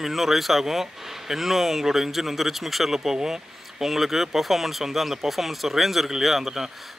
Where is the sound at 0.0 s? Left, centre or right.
Centre.